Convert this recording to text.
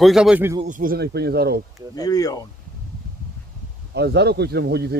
Kolik tam budeš mít uspořených peněz za rok? Milion. Ale za rok kolik ti tam hodí ty?